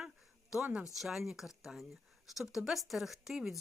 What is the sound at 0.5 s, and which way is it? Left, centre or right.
Speech, centre.